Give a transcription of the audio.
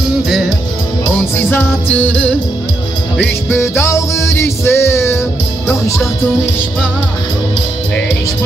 Her. Und sie sagte, ich bedauere dich sehr. Doch ich lachte und ich sprach, ich